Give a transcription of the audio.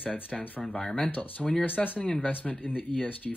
Said, stands for environmental. So when you're assessing investment in the ESG